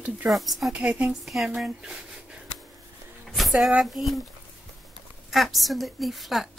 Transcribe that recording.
Drops. Okay, thanks, Cameron. So I've been absolutely flat.